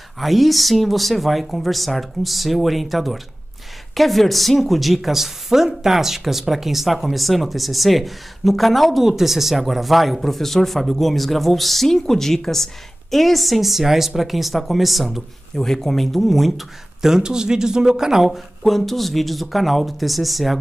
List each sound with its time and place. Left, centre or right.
0.2 s speech: centre
15.5 s speech: centre
18.6 s speech: centre